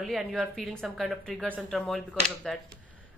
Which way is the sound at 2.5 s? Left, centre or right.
Centre.